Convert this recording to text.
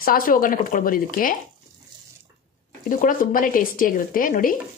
ಸಾಸಿವೆ ಒಗ್ಗರಣೆ ಕೊಟ್ಕೊಳ್ಬೋದು ಇದಕ್ಕೆ. ಇದು ಕೂಡ ತುಂಬಾ ಟೇಸ್ಟಿಯಾಗಿರುತ್ತೆ ನೋಡಿ.